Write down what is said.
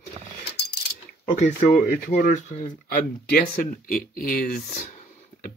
Okay, so it's water. I'm guessing it is a